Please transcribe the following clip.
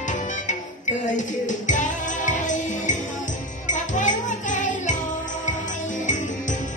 เคยชื่นใจ ฝากไว้หัวใจลอย